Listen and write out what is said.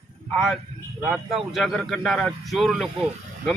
આ રાતના ઉજાગર કરનારા ચોર લોકો.